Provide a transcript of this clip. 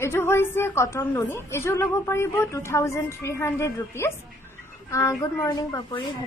এইযোৰ হৈছে কটন নুনি। এইযোৰ ল'ব পাৰিব ₹2300। Good morning Papori.